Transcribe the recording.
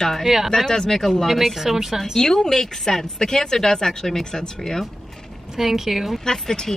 Yeah. That does make a lot of sense. It makes so much sense. You make sense. The Cancer does actually make sense for you. Thank you. That's the tea.